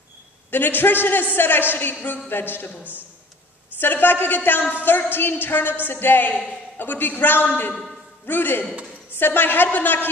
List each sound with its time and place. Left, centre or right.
0.5 s a woman's voice: left
1.3 s music: left
2.0 s a woman's voice: left
3.8 s a woman's voice: left
4.8 s music: left